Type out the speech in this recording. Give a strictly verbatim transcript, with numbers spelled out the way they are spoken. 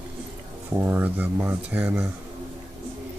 For the Montana.